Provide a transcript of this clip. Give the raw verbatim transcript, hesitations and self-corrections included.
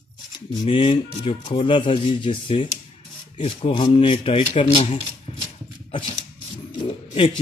Main जो खोला था जी जिससे इसको हमने टाइट करना है। अच्छा, एक।